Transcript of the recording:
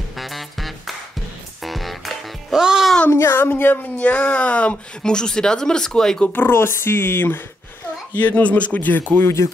Mňam, mňam, mňam. Můžu si dát zmrzku, Ajko, prosím. Jednu zmrzku, děkuju, děkuju.